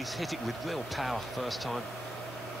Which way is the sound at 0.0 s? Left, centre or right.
Centre.